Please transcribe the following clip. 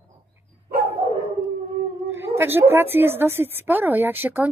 Także pracy jest dosyć sporo. Jak się kończy